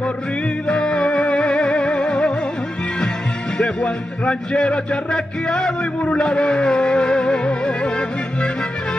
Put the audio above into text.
Corrido de Juan Ranchero charrasqueado y burlador.